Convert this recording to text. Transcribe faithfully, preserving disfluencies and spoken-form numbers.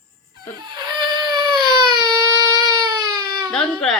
Don't cry.